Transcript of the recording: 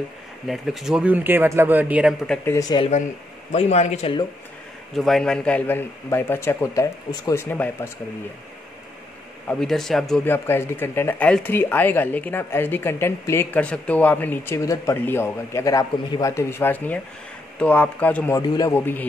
Netflix, जो भी उनके मतलब DRM protector जैसे L1, वही मान के चल लो, जो 1 का L1 bypass check होता है उसको इसने बाईपास कर दिया है। अब इधर से आप जो भी आपका SD content है L3 आएगा, लेकिन आप SD content play कर सकते हो। आपने नीचे भी उधर पढ़ लिया होगा कि अगर आपको मेरी बात पे विश्वास नहीं है तो आपका जो मॉड्यूल है वो भी यही।